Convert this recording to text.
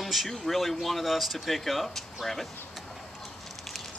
Shoe really wanted us to pick up. Grab it.